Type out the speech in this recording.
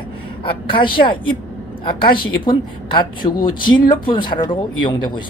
아카시 잎은 가축의 질 높은 사료로 이용되고 있습니다.